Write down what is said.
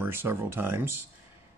Several times.